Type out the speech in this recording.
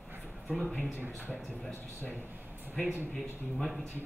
From a painting perspective, let's just say, a painting PhD might be